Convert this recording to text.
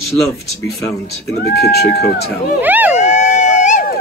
Love to be found in the McKittrick Hotel.